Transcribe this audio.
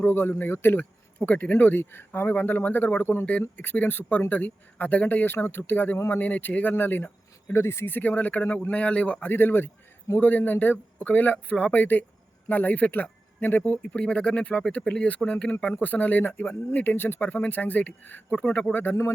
రోగాలు ఉన్నాయో తెలియదు ఒకటి. రెండోది, ఆమె వందల మంది దగ్గర పడుకొని ఉంటే ఎక్స్పీరియన్స్ సూపర్ ఉంటుంది. అర్ధగంట చేసిన ఆమెకు తృప్తి కాదేమో, మరి నేను చేయగలనా లేనా? రెండోది, సీసీ కెమెరాలు ఎక్కడైనా ఉన్నాయా లేవా అది తెలియదు. మూడోది ఏంటంటే, ఒకవేళ ఫ్లాప్ అయితే నా లైఫ్ ఎట్లా? నేను రేపు ఇప్పుడు ఈమె దగ్గర నేను ఫ్లాప్ అయితే పెళ్లి చేసుకోవడానికి నేను పనికొస్తానా లేనా? ఇవన్నీ tensions, performance anxiety. కొట్టుకునేటప్పుడు కూడా దన్ను.